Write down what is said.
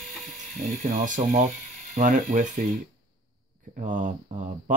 And you can also run it with the button.